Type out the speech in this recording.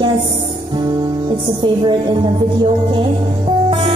Yes, it's a favorite in the videoke.